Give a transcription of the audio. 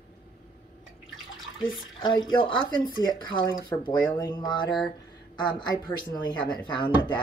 This, you'll often see it calling for boiling water. I personally haven't found that that